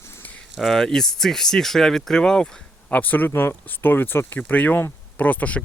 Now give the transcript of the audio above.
Із цих всіх, що я відкривав, абсолютно 100% прийом. Просто шикарно.